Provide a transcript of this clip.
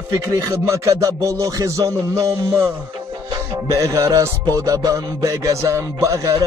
Фикри хидма када боло хезонум нома. Беғараз подабан бегазан бағара.